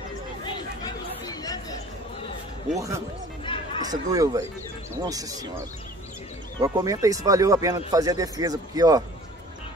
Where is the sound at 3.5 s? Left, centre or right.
Centre.